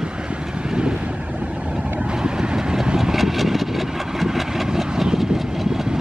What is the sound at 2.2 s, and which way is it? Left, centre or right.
Vehicle, centre.